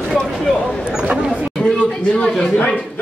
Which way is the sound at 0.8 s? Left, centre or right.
Centre.